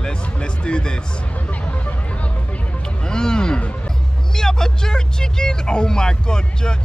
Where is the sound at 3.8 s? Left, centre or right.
Centre.